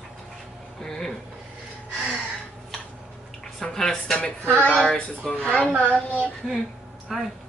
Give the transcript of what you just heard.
Some kind of stomach flu virus is going on. Hi, Mommy. Hi.